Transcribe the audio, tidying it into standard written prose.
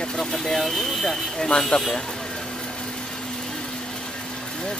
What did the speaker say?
Perkedel udah enak. Mantap ya. Ini.